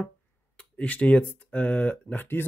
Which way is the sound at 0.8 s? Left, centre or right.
Left.